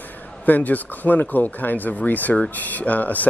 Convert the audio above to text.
Then just clinical kinds of research.